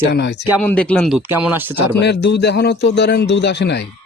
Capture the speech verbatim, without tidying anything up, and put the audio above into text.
টানা হয়েছে। কেমন দেখলেন দুধ কেমন আসছে চারবারে? আপনার দুধ এখনো তো ধরেন দুধ আসে নাই।